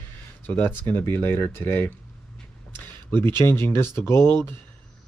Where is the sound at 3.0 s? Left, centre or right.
Left.